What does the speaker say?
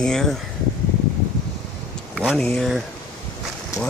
Here, one here, one.